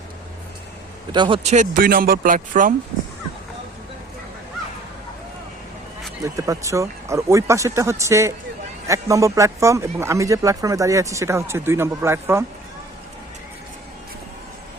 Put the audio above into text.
এটা হচ্ছে 2 নম্বর প্ল্যাটফর্ম, দেখতে পাচ্ছ। আর ওই পাশেরটা হচ্ছে 1 নম্বর প্ল্যাটফর্ম, এবং আমি যে প্ল্যাটফর্মে দাঁড়িয়ে আছি সেটা হচ্ছে 2 নম্বর প্ল্যাটফর্ম।